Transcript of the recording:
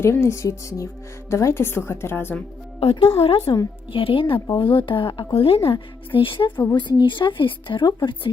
Чарівний світ снів. Давайте слухати разом. Одного разу Ярина, Павло та Акулина знайшли в бабусиній шафі стару порцелянову.